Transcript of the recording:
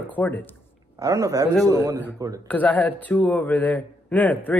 Recorded. I don't know if every single one is recorded. Because I had two over there. No, three.